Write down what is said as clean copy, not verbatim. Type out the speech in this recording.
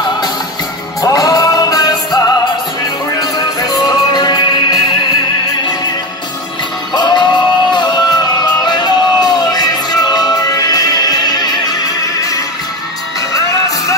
All the stars will tell the story. All love and all its glory. Let us.